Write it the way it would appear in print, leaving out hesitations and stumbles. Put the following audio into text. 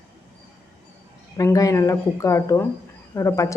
வெங்காயம் நல்லா குக் ஆகட்டும். அதோட பச்சை.